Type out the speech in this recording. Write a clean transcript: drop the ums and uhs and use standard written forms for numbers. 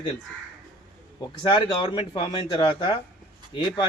తెలుసు. ఒకసారి government form అయిన తర్వాత ఏ పార్టీ.